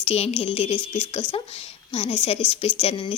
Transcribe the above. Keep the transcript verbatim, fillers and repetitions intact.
And healthy recipes కోసం మానస recipes ఛానల్ని.